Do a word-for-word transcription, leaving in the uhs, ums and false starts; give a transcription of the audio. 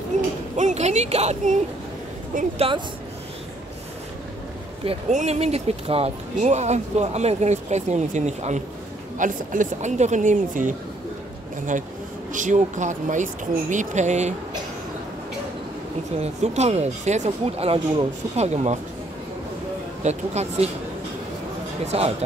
Und keine Karten. Und das ohne Mindestbetrag. Nur so American Express nehmen sie nicht an. Alles, alles andere nehmen sie. Dann halt Girocard, Maestro, VPay. Und so, super, sehr, sehr gut, Anadolu. Super gemacht. Der Druck hat sich gezahlt.